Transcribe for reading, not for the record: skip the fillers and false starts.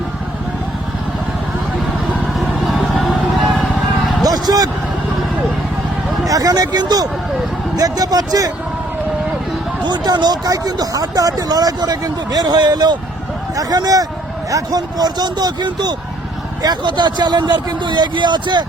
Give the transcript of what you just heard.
দর্শক, এখানে কিন্তু দেখতে পাচ্ছি দুইটা নৌকায় কিন্তু হাড্ডাহাড্ডি লড়াই করে কিন্তু বের হয়ে এলো। এখানে এখন পর্যন্ত কিন্তু একতা চ্যালেঞ্জার কিন্তু এগিয়ে আছে।